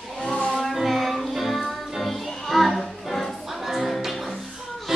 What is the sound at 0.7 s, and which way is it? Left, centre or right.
Music, centre.